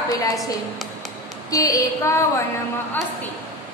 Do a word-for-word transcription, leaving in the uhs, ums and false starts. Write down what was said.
આપેલા છે કે એક વનમ અસ્તિ.